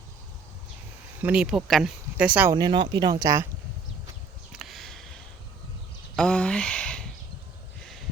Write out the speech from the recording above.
มื้อนี้พบกันแต่เช้าเนี่ยเนาะพี่น้องจ๋า เอ้ย